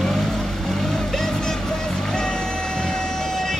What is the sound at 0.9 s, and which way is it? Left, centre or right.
Vehicle, centre.